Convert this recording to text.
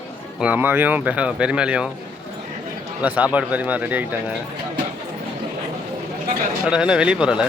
உங்கள் அம்மாவையும் பெரியமாலையும் எல்லாம் சாப்பாடு பெரியமா ரெடி ஆகிட்டாங்க. அடா, என்ன வெளியே போகிறல?